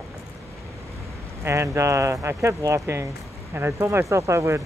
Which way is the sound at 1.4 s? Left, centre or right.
Right.